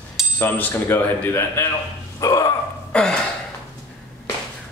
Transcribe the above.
So I'm just gonna go ahead and do that now.